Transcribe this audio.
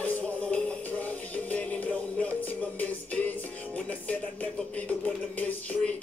Swallow my pride, be a man and own up to my misdeeds. When I said I'd never be the one to mistreat.